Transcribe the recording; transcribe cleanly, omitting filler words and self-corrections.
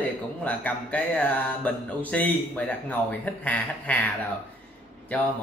Thì cũng là cầm cái bình oxy mày đặt ngồi hít hà hít hà rồi cho.